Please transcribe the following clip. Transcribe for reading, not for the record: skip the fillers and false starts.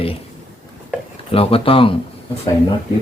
เราก็ต้องใส่น็อตยึด